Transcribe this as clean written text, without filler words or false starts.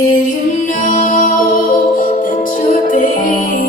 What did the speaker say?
Did you know that your baby?